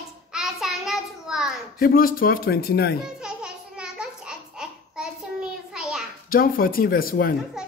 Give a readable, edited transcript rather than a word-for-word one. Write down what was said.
I shall not want. Hebrews 12:29. Consuming fire. John 14 verse 1.